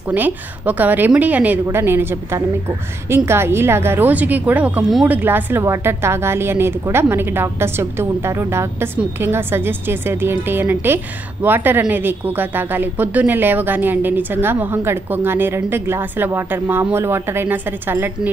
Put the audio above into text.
చేసుకునే ఒక రెమెడీ అనేది కూడా నేను చెబుతాను మీకు. ఇంకా ఇలాగా రోజుకి కూడా ఒక 3 గ్లాసుల వాటర్ తాగాలి అనేది కూడా మనకి డాక్టర్స్ చెబుతూ ఉంటారు. డాక్టర్స్ ముఖ్యంగా సజెస్ట్ చేసేది ఏంటి అని అంటే వాటర్ అనేది ఎక్కువగా తాగాలి. పొద్దున్నే లేవగానే అండి, నిజంగా మొహం కడుక్కోగానే 2 గ్లాసుల వాటర్, మామూలు వాటర్ అయినా సరే చల్లటి